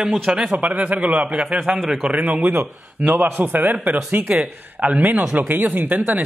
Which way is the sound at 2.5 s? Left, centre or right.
Right.